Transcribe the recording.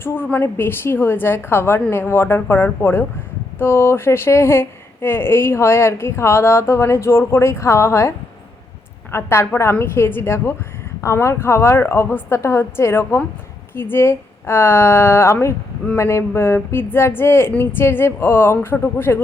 মানে বেশি হয়ে যায় খাবার অর্ডার করার পরেও। তো শেষে এই হয় আর কি, খাওয়া দাওয়া তো মানে জোর করেই খাওয়া হয়। আর তারপর আমি খেয়েছি, দেখো আমার খাওয়ার অবস্থাটা হচ্ছে এরকম কি যে আমি মানে পিৎজার যে নিচের যে অংশটুকু সেগুলো।